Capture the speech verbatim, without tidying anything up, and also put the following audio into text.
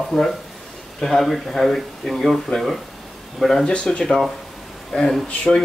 Softener to have it have it in your flavor, but I'll just switch it off and show you.